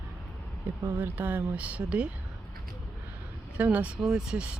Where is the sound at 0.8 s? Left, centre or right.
Right.